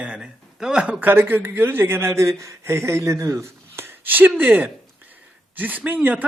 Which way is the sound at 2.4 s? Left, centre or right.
Right.